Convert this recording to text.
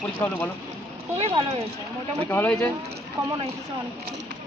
পরীক্ষা হলো বলো? খুবই ভালো হয়েছে মোটামুটি। পরীক্ষা ভালো হয়েছে? কমন এসেছে অনেক কিছু।